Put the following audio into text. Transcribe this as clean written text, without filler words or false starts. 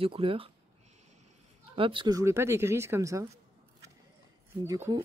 De couleurs. Hop, parce que je voulais pas des grises comme ça. Donc, du coup,